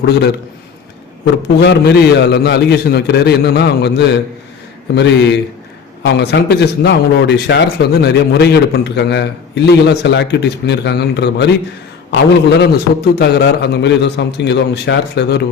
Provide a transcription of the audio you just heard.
கொடுக்குறாரு. ஒரு புகார் மாரி அதில் வந்து அலிகேஷன் வைக்கிறாரு. என்னென்னா, அவங்க வந்து இந்த மாதிரி அவங்க சன் பிக்சர்ஸ் வந்து அவங்களுடைய ஷேர்ஸில் வந்து நிறைய முறைகேடு பண்ணிருக்காங்க, இல்லீகலாக சில ஆக்டிவிட்டீஸ் பண்ணியிருக்காங்கன்றது மாதிரி அவங்களுக்குள்ளார அந்த சொத்து தகராறு அந்த மாதிரி ஏதோ சம்திங் ஏதோ அவங்க ஷேர்ஸில் ஏதோ ஒரு.